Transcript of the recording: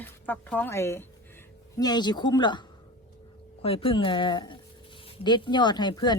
ฟักทองไอ้ ใหญ่สิคุ้มละ ข่อยเพิ่ง เด็ดยอดให้เพื่อน